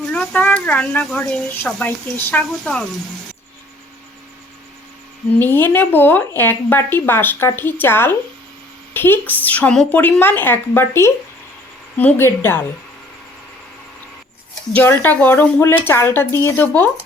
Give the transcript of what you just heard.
সুলতার রান্নাঘরে সবাইকে স্বাগতম। নিয়ে নেব এক বাটি বাঁশকাঠি চাল, ঠিক সমপরিমাণ এক বাটি মুগের ডাল। জলটা গরম হলে চালটা দিয়ে দেবো।